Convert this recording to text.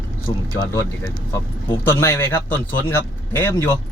ซุ้มจอดรถนี่ก็ครับปลูกต้นไม้ไว้ครับ ต้นสนครับเต็มอยู่